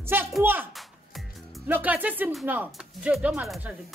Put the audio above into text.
C'est quoi? Le quartier, c'est... Non, Dieu, donne-moi l'argent.